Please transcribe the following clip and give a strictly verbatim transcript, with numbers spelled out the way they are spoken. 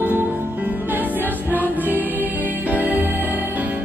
Mesjasz prawdziwy.